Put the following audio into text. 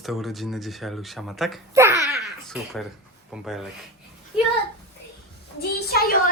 To urodziny dzisiaj Lusia ma, tak? Tak! Super, bąbelek. Dzisiaj.